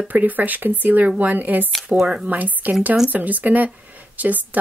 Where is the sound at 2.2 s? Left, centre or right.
Right.